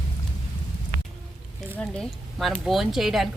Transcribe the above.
ఇదిగోండి, మనం భోజనం చేయడానికి.